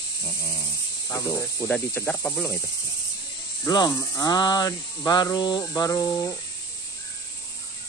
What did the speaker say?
Itu udah dicegar apa belum itu? Belum, baru.